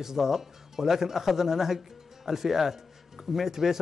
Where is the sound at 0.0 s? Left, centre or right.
Centre.